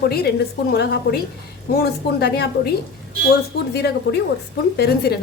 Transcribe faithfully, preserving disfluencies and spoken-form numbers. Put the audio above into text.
பொடி, ரெண்டு ஸ்பூன் மிளகா பொடி, மூணு ஸ்பூன் தனியா பொடி, ஒரு ஸ்பூன் ஜீரக பொடி, ஒரு ஸ்பூன் பெருஞ்சீரக.